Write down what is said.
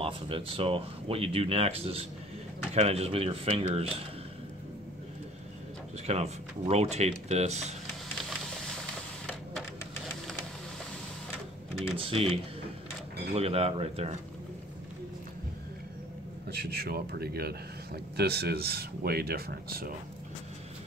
Off of it. So what you do next is you kind of just with your fingers just kind of rotate this, and you can see, look at that right there. That should show up pretty good. Like, this is way different. So.